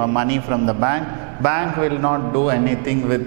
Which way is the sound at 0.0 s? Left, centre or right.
Centre.